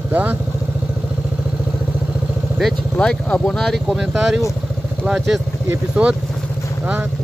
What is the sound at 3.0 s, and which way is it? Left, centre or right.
Speech, centre.